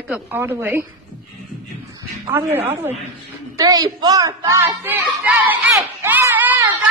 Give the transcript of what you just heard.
Up all the way. All the way, all the way. 3, 4, 5, 6, 7, 8.